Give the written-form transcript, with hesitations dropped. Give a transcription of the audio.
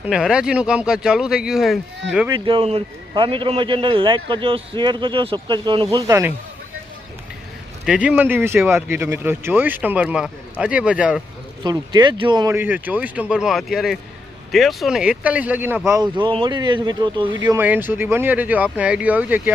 અને હરાજીનું કામકાજ ચાલુ થઈ ગયું છે વેબરીજ ગ્રાઉન્ડમાં. હા મિત્રો, મારી ચેનલ લાઈક કરજો, શેર કરજો, સબસ્ક્રાઈબ કરવાનું ભૂલતા નહીં. તેજી મંદી વિશે વાત કરીએ તો મિત્રો, 24 નંબરમાં આજે બજાર થોડુંક તેજ જોવા મળ્યું છે. 24 નંબરમાં અત્યારે 1341 લગીના ભાવ જોવા મળી રહ્યા છે મિત્રો. તો વિડીયોમાં એન્ડ સુધી બની રહેજો, આપને આઈડિયો આવી જાય કે.